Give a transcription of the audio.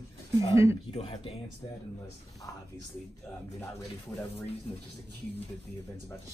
You don't have to answer that unless obviously you're not ready for whatever reason. It's just a cue that the event's about to